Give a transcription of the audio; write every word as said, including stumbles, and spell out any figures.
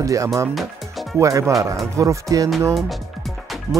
اللي أمامنا هو عبارة عن غرفتين نوم.